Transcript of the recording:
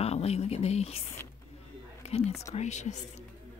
Golly, look at these. Goodness gracious.